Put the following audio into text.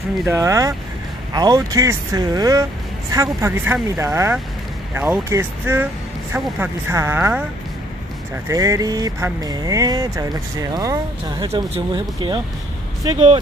입니다. 아웃캐스트 4 곱하기 4입니다. 아웃캐스트 4 곱하기 4. 자, 대리 판매. 자, 연락주세요. 자, 살짝 한번 주문해 볼게요. 새거.